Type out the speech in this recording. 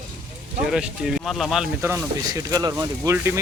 1323 मधला माल मित्रांनो, बिस्किट कलरमध्ये गुलटी.